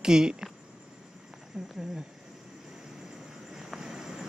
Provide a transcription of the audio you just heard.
Ki.